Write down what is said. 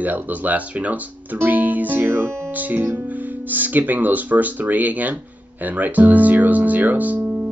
Those last three notes, 3, 0, 2, skipping those first three again, and then right to the zeros and zeros.